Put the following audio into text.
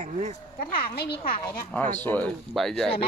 กระถางไม่มีขายเนี่ย อ๋อสวยใบใหญ่ด้วย